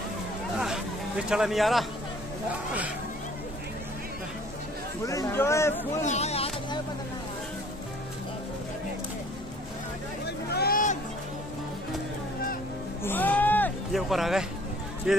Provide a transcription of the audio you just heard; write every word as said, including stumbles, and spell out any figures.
ये चढ़ा नहीं आ रहा। Full enjoy full. ये ऊपर आ गए। ये।